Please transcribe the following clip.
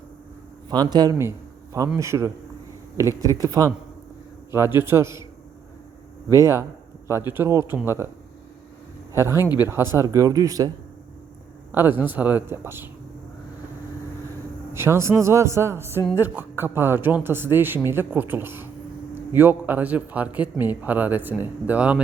Fan termiği, fan müşürü, elektrikli fan, radyatör veya radyatör hortumları herhangi bir hasar gördüyse aracınız hararet yapar. Şansınız varsa silindir kapağı contası değişimiyle kurtulur. Yok, aracı fark etmeyip hararetini devam